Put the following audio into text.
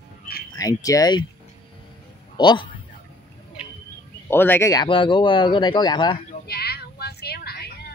Hạn chế. Ủa? Ủa đây cái gạp của đây có gạp hả? Dạ, hôm qua kéo lại.